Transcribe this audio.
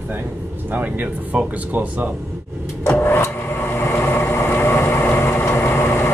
Thing. So now I can get it to focus close up.